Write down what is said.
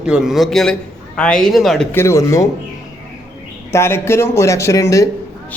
വന്നു. നോക്കിയാൽ അയിന് നടുക്കൽ വന്നു, തലക്കലും ഒരക്ഷരമുണ്ട്.